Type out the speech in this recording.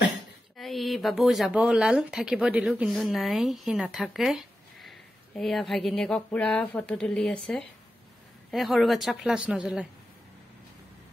এই বাবু যাব ওলাল, থাকিব দিলো কিন্তু নাই, সি নাথাকে। এয়া ভাগিনীয়েকক পুৰা ফটো তুলি আছে। এই সৰু বাচ্চাক ফ্লাছ নজ্বলায়।